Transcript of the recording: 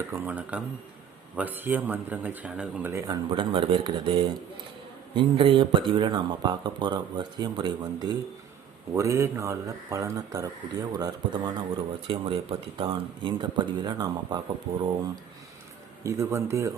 வணக்கம். வசிய மந்திரங்கள் சேனல் உங்களை அன்புடன் வரவேற்கிறது. இன்றைய பதிவில் நாம் பார்க்க போகிற வசிய முறை ஒரே நாளில் பலனை தரக்கூடிய ஒரு அற்புதமான ஒரு வசிய முறையை பற்றி தான் இந்த பதிவில் நாம் பார்க்க போகிறோம். இது